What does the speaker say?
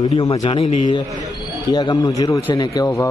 વિડીયોમાં જાણી લઈએ કયા ગામનું જીરું છે ને કેવો ભાવ.